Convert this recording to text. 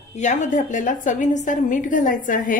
यामध्ये आपल्याला चवीनुसार मीठ घालायचं आहे.